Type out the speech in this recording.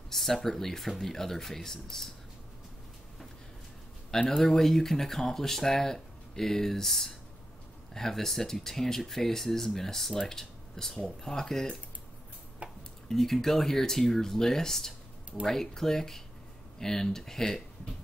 separately from the other faces. Another way you can accomplish that is I have this set to tangent faces. I'm going to select this whole pocket, and you can go here to your list, right click, and hit